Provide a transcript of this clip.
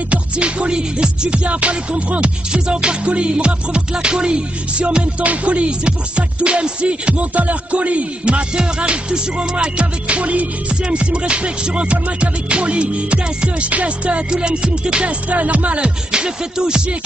Torticolis. Et si tu viens pas les comprendre, je les en par colis. Mon rap provoque la colie, je suis en même temps colis. C'est pour ça que tous les MC montent à leur colis. Mateur arrive toujours au mic avec folie. Si MC me respecte, je suis en mic avec folie. Teste, je teste, tous les MC me détestent. Normal, je les fais toucher.